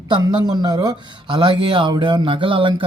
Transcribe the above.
అందంగా ఉన్నారో అలాగే ఆవిడ నగల అలంకరణ.